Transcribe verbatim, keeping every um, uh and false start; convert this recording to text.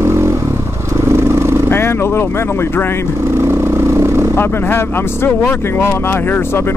And a little mentally drained. I've been have I'm still working while I'm out here, so I've been